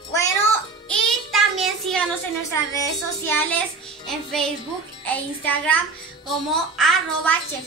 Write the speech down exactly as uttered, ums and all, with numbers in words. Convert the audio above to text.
Bueno, y también síganos en nuestras redes sociales, en Facebook e Instagram como arroba chef.